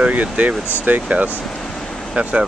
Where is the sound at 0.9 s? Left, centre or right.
Right.